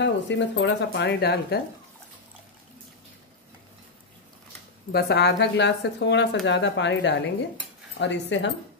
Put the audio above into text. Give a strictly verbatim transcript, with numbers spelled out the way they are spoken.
उसी में थोड़ा सा पानी डालकर बस आधा गिलास से थोड़ा सा ज़्यादा पानी डालेंगे और इसे हम।